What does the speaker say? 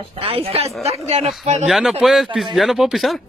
Ay, hashtag ya no puedo. Ya no puedes, ya no puedo pisar.